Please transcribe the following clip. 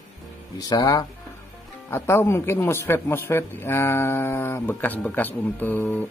bisa, atau mungkin MOSFET bekas-bekas untuk